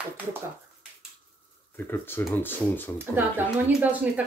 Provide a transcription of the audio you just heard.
Вот в руках. Ты как цыган солнцем. Да, но они должны так.